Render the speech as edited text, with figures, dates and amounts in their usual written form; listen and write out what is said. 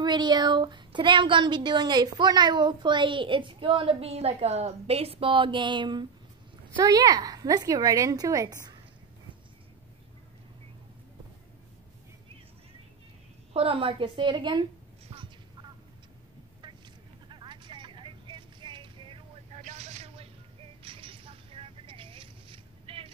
Video. Today I'm going to be doing a Fortnite roleplay. It's going to be like a baseball game. So yeah, let's get right into it. Hold on, Marcus, say it again.